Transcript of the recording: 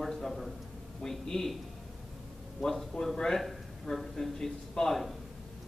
Lord's Supper, we eat. What's for the bread? It represents Jesus' body.